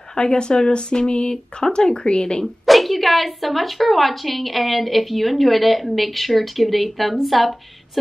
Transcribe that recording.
I guess you'll just see me content creating. Thank you guys so much for watching, and if you enjoyed it, make sure to give it a thumbs up.